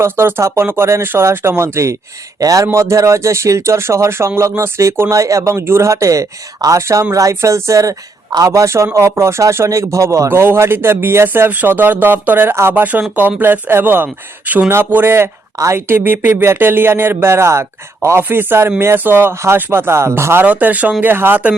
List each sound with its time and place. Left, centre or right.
0.0 s speech: right
2.4 s a man's voice: right
2.7 s speech: right
10.2 s speech: right
12.8 s speech: right
18.3 s speech: right
20.4 s speech: right